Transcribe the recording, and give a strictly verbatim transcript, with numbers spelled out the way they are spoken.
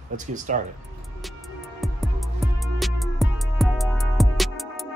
Let's get started.